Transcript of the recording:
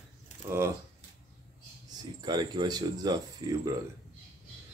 Ó, esse cara aqui vai ser o desafio, brother.